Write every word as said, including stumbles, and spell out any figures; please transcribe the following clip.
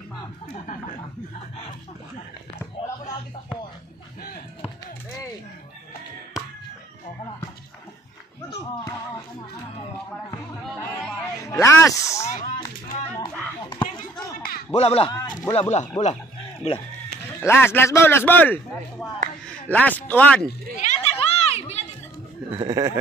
Last. Bola, bola. Bola, bola, bola. Bola. Last, last ball, last ball. Last one.